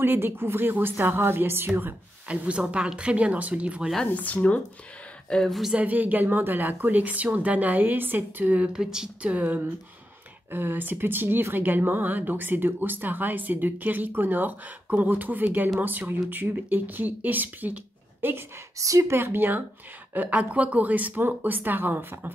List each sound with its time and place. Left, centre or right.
0.0 s speech: right
2.2 s speech: centre
4.1 s speech: left
5.3 s speech: centre
5.8 s speech: right
18.8 s speech: right
19.1 s speech: right